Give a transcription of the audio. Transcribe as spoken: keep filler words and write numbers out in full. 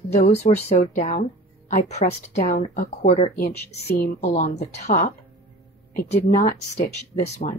Those were sewed down. I pressed down a quarter inch seam along the top. I did not stitch this one.